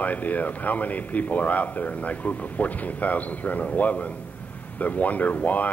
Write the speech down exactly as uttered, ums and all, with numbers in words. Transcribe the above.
Idea of how many people are out there in that group of fourteen thousand three hundred eleven that wonder why.